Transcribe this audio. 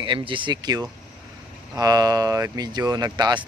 MGCQ, medyo nagtaas.